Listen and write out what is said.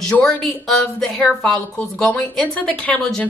Majority of the hair follicles going into the canagen